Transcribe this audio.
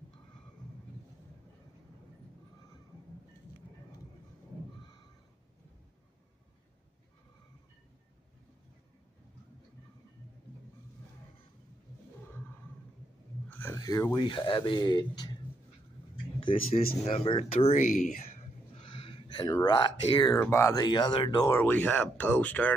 And here we have it. This is number 3. And right here by the other door, we have poster.